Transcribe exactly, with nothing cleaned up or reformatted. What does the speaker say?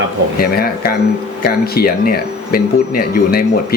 ครับผม เห็นไหมฮะการการเขียนเนี่ยเป็นพุทธเนี่ยอยู่ในหมวด